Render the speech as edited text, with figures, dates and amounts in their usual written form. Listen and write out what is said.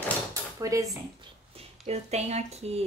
Por exemplo, eu tenho aqui